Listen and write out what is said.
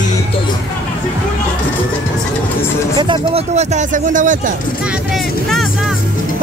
¿Qué tal? ¿Cómo estuvo esta segunda vuelta? Nada.